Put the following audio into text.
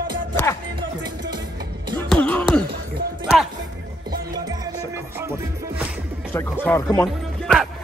Straight cross, body. Straight cross harder, come on.